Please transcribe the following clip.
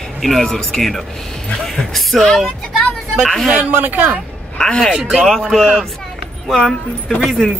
You know, his little scandal. So, but you didn't want to come. I had golf gloves. Well, the reason.